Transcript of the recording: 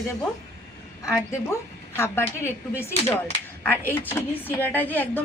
দেবো, আর দেবো হাফ বাটির একটু বেশি জল। আর এই চিনির শিরাটা যে একদম।